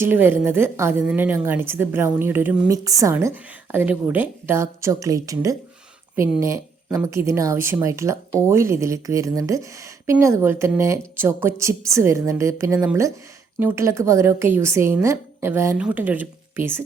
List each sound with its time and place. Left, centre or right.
0.0 s a woman's voice: centre